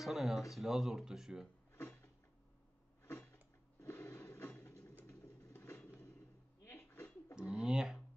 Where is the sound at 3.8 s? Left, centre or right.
Left.